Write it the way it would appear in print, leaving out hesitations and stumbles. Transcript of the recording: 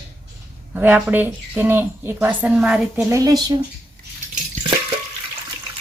હવે આપણે તેને એક વાસણમાં આ રીતે લઈ લઈશું.